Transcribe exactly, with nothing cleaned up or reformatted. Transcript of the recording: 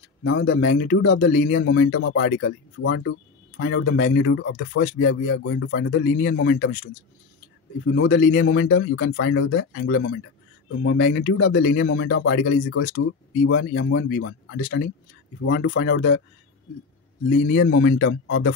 Now the magnitude of the linear momentum of particle. If you want to find out the magnitude of the first, we are, we are going to find out the linear momentum, students. If you know the linear momentum, you can find out the angular momentum. The magnitude of the linear momentum of particle is equals to P one M one V one. Understanding? If you want to find out the linear momentum of the